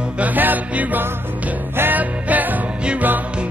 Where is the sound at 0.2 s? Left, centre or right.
Right.